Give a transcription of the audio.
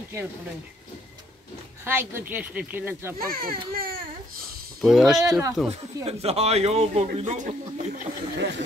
Ce plângi? Hai că ce știu cine ți-a făcut. Păi așteptăm. Da, eu copilul.